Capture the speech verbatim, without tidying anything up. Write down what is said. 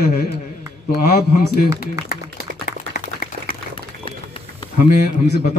है तो आप हमसे हमें हमसे बता।